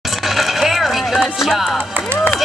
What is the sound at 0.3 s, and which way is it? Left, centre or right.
Coin, centre.